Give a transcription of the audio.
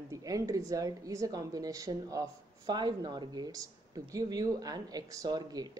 The end result is a combination of 5 NOR gates to give you an XOR gate.